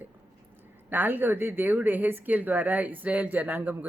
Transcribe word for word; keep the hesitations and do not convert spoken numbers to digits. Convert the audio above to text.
నాలుగవది, దేవుడు యెహెజ్కేలు ద్వారా ఇజ్రాయెల్ జనాంగం.